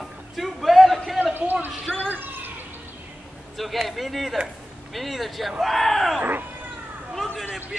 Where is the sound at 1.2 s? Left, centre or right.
Right.